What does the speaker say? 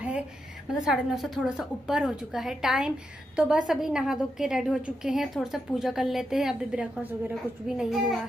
है, मतलब 9:30 से थोड़ा सा ऊपर हो चुका है टाइम। तो बस अभी नहा धो के रेडी हो चुके हैं, थोड़ा सा पूजा कर लेते हैं। अभी ब्रेकफास्ट वगैरह कुछ भी नहीं हुआ।